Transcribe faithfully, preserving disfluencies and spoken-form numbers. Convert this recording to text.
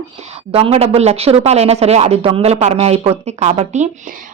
దొంగ డబ్బులు లక్ష రూపాయలైనా సరే అది దొంగల పరమే అయిపోతుంది. కాబట్టి.